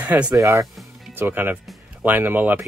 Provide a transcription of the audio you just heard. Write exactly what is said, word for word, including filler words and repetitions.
as they are. So we'll kind of line them all up here.